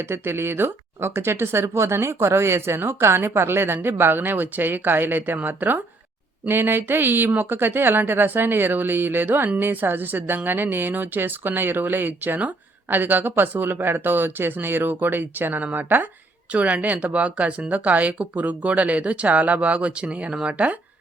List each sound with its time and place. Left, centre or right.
0.0 s speech: right
16.5 s speech: right